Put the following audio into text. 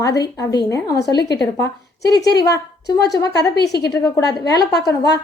மாதிரி அப்படின்னு அவன் சொல்லிக்கிட்டு இருப்பான். சரி சரி வா, சும்மா சும்மா கதை பேசிக்கிட்டு இருக்கக்கூடாது, வேலை பார்க்கணும் வா.